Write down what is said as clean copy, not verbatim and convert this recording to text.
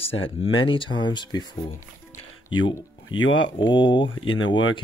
Said many times before, you are all in a working.